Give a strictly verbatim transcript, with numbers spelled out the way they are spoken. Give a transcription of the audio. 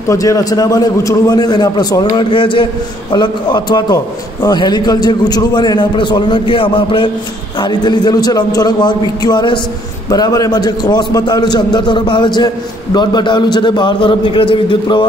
તો જે રચના બને, ગૂંચળું બને, તેને આપણે સોલેનોઇડ કહે છે. અલગ અથવા તો હેલિકલ જે ગૂંચળું બને એને આપણે સોલેનોઇડ કહીએ. આમાં આપણે આ રીતે લીધેલું છે લંબચોરસ વાહક પીક્યુઆરએસ, બરાબર. એમાં જે ક્રોસ બતાવેલું છે અંદર તરફ આવે છે, ડોટ બતાવેલું છે તે બહાર તરફ નીકળે છે વિદ્યુત પ્રવાહ.